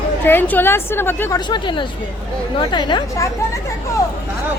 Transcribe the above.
Train চলে আসছে না? বাদ কটার সময় ট্রেন আসবে? 9টায় না? সাবধানে থেকো।